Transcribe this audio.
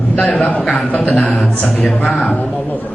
ได้รับการพัฒนาศักยภาพ